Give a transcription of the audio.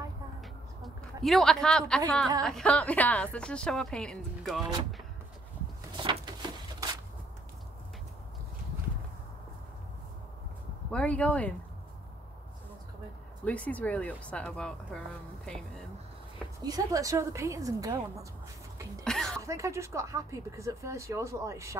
Hi guys, welcome back. You know what? I can't be arsed. Let's just show our paintings and go. Where are you going? Someone's coming. Lucy's really upset about her painting. You said let's show the paintings and go, and that's what I fucking did. I think I just got happy because at first yours looked like shit.